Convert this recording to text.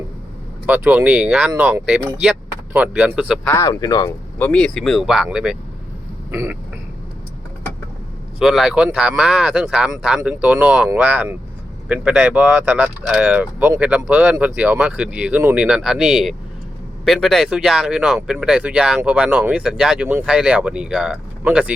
เพราะช่วงนี้งานน้องเต็มเยียดฮอดเดือนพฤษภาพุ่นพี่น้องบ่มีสิมื้อว่างเลยแหม ส่วนหลายคนถามมาถึงถามถึงตัวน้องว่าเป็นไปได้บ่ถ้ารัฐวงเพชรลำเพลินเพิ่นสิเอามาขึ้นอีกคือนู่นนี่นั่นอันนี้ เป็นไปได้ซุอย่างพี่น้องเป็นไปได้ซุอย่างเพราะว่าน้องมีสัญญาอยู่เมืองไทยแล้วบัดนี้ก็มันก็สิ